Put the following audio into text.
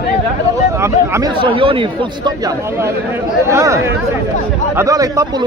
عميل صهيوني full stop يعني. هذول يطبلوا.